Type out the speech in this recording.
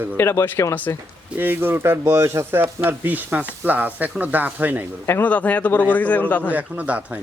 এটা বয়স কেমন আছে? এই গরুটার বয়স আছে আপনার 20 মাস প্লাস, এখনো দাঁত হয় নাই গরু। এখনো দাঁত হয়? এত বড় গরু এখন দাঁত হয়? এখনো দাঁত হয়।